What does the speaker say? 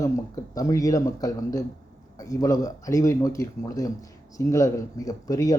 மக்கள், தமிழ் ஈழ மக்கள் வந்து இவ்வளவு அழிவை நோக்கி இருக்கும் பொழுது சிங்களர்கள் மிகப்பெரிய.